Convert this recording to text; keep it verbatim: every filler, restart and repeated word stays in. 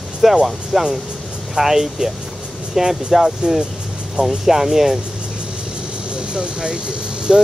再往上开一点，现在比较是从下面往上开一点，就是。